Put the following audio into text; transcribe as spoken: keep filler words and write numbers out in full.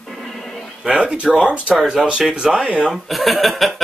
Man, look at your arms tired as out of shape as I am.